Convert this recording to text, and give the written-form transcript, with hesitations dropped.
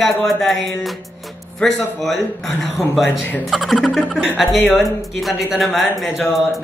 Gagawa dahil, first of all, wala akong budget. At ngayon, kitang-kita naman, medyo